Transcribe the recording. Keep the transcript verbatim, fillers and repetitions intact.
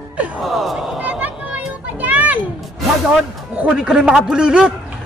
Bebang, tumayo ka dyan! Ngayon, kukunin ko na yung mga bulilit.